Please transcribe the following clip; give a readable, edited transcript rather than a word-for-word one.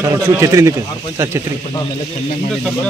Sir, ಚೂರು ಛತ್ರಿ ಹಿಂದಕ್ಕೆ ಸರ್, ಛತ್ರಿ.